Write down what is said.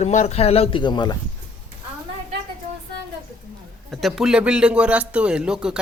मार खायला होती का मला? अहो नाही, टाकायच्या वेळेस सांगा की तुम्हाला. त्या पुढल्या बिल्डिंगवर असतं लोक.